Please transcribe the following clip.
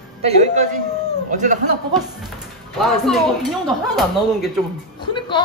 딱 여기까지. 어쨌든 하나 뽑았어. 아, 근데 이거 인형도 하나도 안 나오는 게 좀. 그니까.